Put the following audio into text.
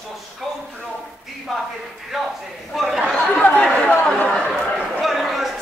Scontro viva per Crose.